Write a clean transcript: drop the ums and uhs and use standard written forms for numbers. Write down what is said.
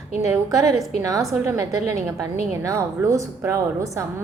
இந்த உக்கார ரெசிபி நான் சொல்கிற மெத்தடில் நீங்கள் பண்ணிங்கன்னா அவ்வளோ சூப்பராக வரும். செம்ம.